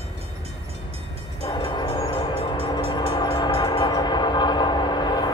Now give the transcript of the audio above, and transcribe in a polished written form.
(no speech)